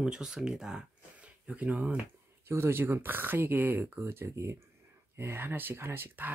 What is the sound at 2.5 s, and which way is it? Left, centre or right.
Speech, right.